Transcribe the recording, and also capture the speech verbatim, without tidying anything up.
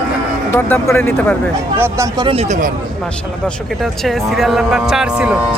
দরদাম করে নিতে পারবে। দরদাম করে নিতে পারবে। মাশাআল্লাহ। দর্শক, এটা হচ্ছে সিরিয়াল নাম্বার চার ছিল।